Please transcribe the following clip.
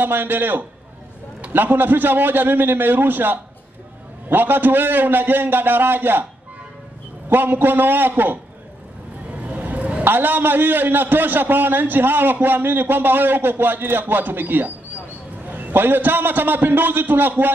Maendeleo. Na kuna picha moja mimi nimeirusha wakati wewe unajenga daraja kwa mkono wako. Alama hiyo inatosha kwa wananchi hawa kuamini kwamba wewe uko kwa ajili ya kuwatumikia. Kwa hiyo Chama cha Mapinduzi tunakuwa